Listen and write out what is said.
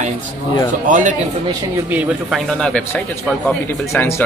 Yeah. So all that information you'll be able to find on our website. It's called coffeetablescience.